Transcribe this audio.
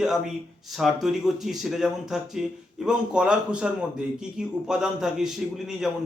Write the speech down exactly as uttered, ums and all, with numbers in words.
আমি সার তৈরি করছি সেটা যেমন থাকছে, এবং কলার খোসার মধ্যে কী কী উপাদান থাকে সেগুলি নিয়ে যেমন।